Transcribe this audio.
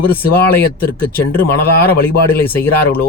சிவாலயத்திற்கு சென்று மனதார வழிபாடுகளை செய்கிறார்களோ.